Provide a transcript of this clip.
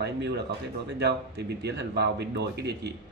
Máy Miu là có kết nối với nhau thì mình tiến hành vào mình đổi cái địa chỉ.